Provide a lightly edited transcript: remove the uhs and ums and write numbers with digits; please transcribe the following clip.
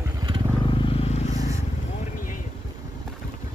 मोरनी है ये।